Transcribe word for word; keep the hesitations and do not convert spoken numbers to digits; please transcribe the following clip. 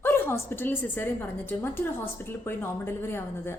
ഒരു ഹോസ്പിറ്റലിൽ സിസേറിയൻ പറഞ്ഞിട്ട് മറ്റൊരു ഹോസ്പിറ്റലിൽ പോയി നോർമൽ ഡെലിവറി ആവുന്നത്.